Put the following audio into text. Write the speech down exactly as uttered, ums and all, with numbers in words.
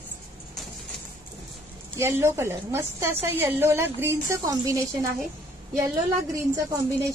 Yellow colour, मस्त असं येल्लोला ग्रीनचं combination आहे. येल्लोला ग्रीनचं कॉम्बिनेशन.